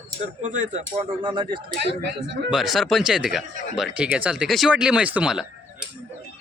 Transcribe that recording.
सरपंच आहे पांडुरंग नाना दिसले. बरं, सरपंच आहेत का? बरं, ठीक आहे, चालते. कशी वाटली म्हैस तुम्हाला?